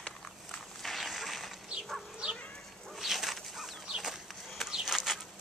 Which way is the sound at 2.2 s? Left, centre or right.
Centre.